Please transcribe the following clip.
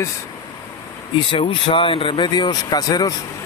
Y se usa en remedios caseros.